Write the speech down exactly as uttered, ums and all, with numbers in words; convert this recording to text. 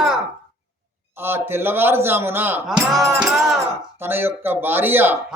ఆ తెల్లవారుజామున తన యొక్క భార్య.